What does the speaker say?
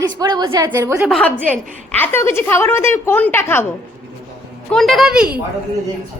পরে বসে আছেন, বসে ভাবছেন এত কিছু খাবার মধ্যে আমি কোনটা খাবো, কোনটা খাবি?